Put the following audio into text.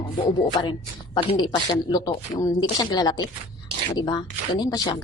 Buo-buo pa rin. Pag hindi pa siya luto, yung hindi pa siya nilalati. O, diba? Ganyan pa siya.